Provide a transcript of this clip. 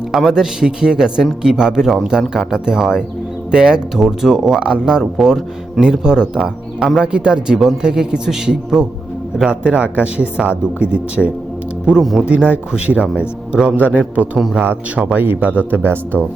আমাদের শিখিয়ে গেছেন কিভাবে রমজান কাটাতে হয়, ত্যাগ, ধৈর্য ও আল্লাহর উপর নির্ভরতা। আমরা কি তার জীবন থেকে কিছু শিখব? রাতের আকাশে চাঁদ উঁকি দিচ্ছে, পুরো মদিনায় খুশির আমেজ। রমজানের প্রথম রাত সবাই ইবাদতে ব্যস্ত।